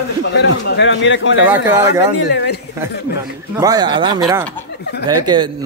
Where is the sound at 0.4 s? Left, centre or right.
Left.